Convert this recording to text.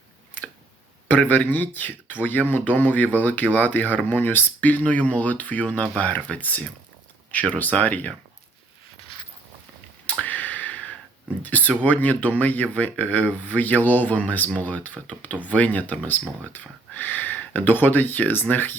Приверніть твоєму домові великий лад і гармонію спільною молитвою на Вервиці чи Розарія. Сьогодні доми є вияловими з молитви, тобто винятими з молитви. Доходить з них.